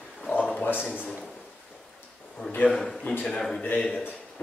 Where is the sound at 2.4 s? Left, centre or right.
Left.